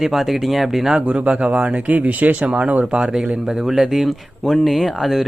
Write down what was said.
பார்த்துக்கிட்டீங்க அப்படின்னா குரு பகவானுக்கு விசேஷமான ஒரு பார்வைகள் என்பது உள்ளது. ஒன்று, அது.